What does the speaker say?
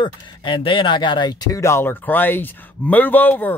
And then I got a $2 craze. Move over.